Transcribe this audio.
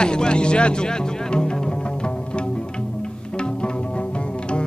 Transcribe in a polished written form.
كي جاتو.